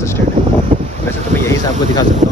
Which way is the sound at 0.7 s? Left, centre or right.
Right.